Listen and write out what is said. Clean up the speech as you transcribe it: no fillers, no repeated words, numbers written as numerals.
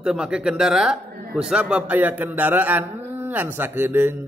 Teu make kendara kusabab aya kendaraan ngan sakedeung.